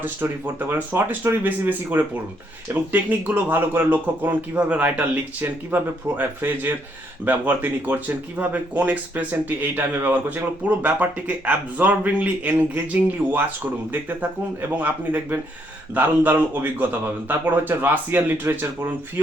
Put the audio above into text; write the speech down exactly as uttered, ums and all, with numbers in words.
Story পড়তে পারেন। Short story বেশি বেশি করে পড়ুন এবং টেকনিকগুলো ভালো করে লক্ষ্য করুন, কিভাবে রাইটার লিখছেন, কিভাবে ফ্রেজের ব্যবহার তিনি করছেন, কিভাবে কোন এক্সপ্রেশনটি এই টাইমে ব্যবহার করছেন, এগুলো পুরো ব্যাপারটিকে অ্যাবজর্বিংলি, এনগেজিংলি ওয়াচ করুন, দেখতে থাকুন এবং আপনি দেখবেন দারুণ দারুণ অভিজ্ঞতা পাবেন। তারপর হচ্ছে রাশিয়ান লিটারেচার পড়ুন।